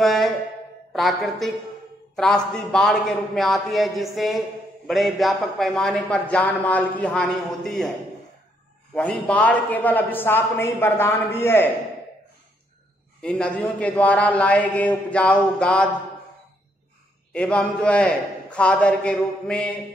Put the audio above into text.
है प्राकृतिक त्रासदी बाढ़ के रूप में आती है, जिससे बड़े व्यापक पैमाने पर जान माल की हानि होती है। वहीं बाढ़ केवल अभिशाप नहीं, वरदान भी है। इन नदियों के द्वारा लाए गए उपजाऊ गाद एवं जो है खादर के रूप में।